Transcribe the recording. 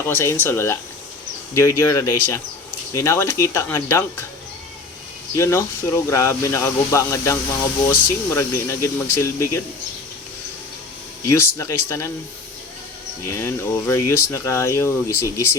Ako sa insole, wala. Dior Dior ra day siya. Di na ako nakita nga Dunk. Yun no, pero grabe nakaguba nga Dunk, mga bossing, murag di na gid magsilbi gid. Use na kay tanan. Yan, overuse na kayo, gisi-gisi.